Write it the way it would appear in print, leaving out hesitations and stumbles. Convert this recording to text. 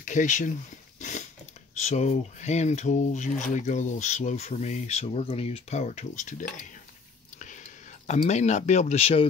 So hand tools usually go a little slow for me, so we're going to use power tools today. I may not be able to show